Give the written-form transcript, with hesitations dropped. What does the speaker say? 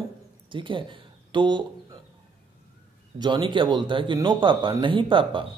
ठीक है, तो जॉनी क्या बोलता है कि नो पापा, नहीं पापा।